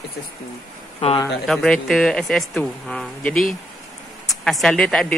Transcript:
SS2. Ha, carburetor SS2. Ha, jadi asal dia tak ada.